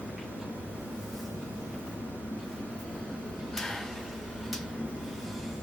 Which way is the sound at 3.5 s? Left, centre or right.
Centre.